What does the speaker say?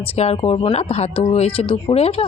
আজকে আর করবো না, ভাতও রয়েছে দুপুরের।